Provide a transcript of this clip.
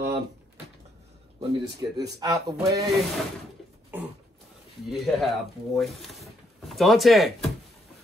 Let me just get this out the way. Yeah, boy. Dante.